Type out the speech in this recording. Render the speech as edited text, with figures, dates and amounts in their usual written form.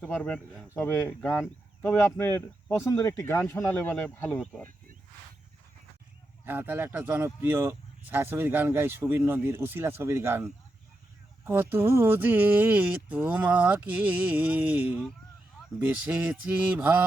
পারবেন। তবে আপনার পছন্দের একটি গান শোনালে বলে ভালো হতো আর কি। হ্যাঁ, তাহলে একটা জনপ্রিয় ছায়াছবির গান গাই, সুবীর নন্দীর উসিলা ছবির গান। কত যে তোমাকে বেসেছি।